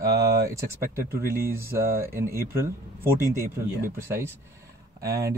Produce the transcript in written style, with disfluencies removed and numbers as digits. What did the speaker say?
It's expected to release in April, 14th April to be precise. And